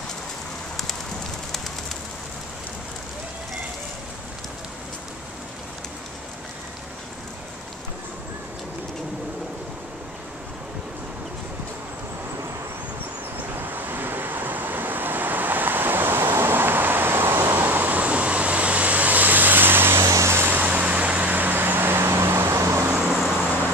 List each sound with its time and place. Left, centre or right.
13.6 s vehicle: right
20.0 s vehicle: right
20.4 s vehicle: right
23.1 s vehicle: centre